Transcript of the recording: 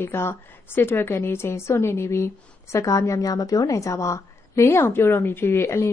ကစစ်ထွက်ကန်နေချိန်စွန့်နေနေပြီးစကားများများမပြောနိုင်ကြပါ။လင်းရောင်ပြောတော့မည်ဖြစ်၍အလင်း။